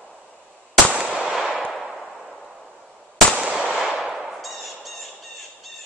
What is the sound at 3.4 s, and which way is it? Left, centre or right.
Gunshot, centre.